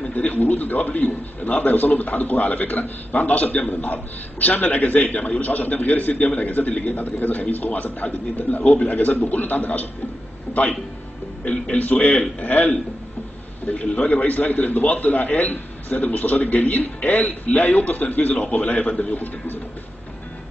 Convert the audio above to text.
من تاريخ ورود الجواب ليهم. النهارده هيوصلوا لاتحاد الكورة على فكرة، فعنده 10 أيام من النهارده، وشامله الاجازات، يعني ما يقولوش 10 أيام غير الست أيام الاجازات اللي جاية، عندك اجازه خميس جمعه سبت حد اثنين، لا هو بالاجازات بكله انت عندك 10 أيام. طيب السؤال، هل الراجل رئيس لجنة الانضباط طلع قال، السيد المستشار الجليل قال لا يوقف تنفيذ العقوبة؟ لا يا فندم، يوقف تنفيذ العقوبة.